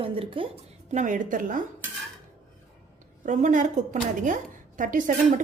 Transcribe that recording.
வந்திருக்கு. நம்ம எடுத்துடலாம். ரொம்ப நேரம் குக் பண்ணாதீங்க, 30 செகண்ட் மட்டும்.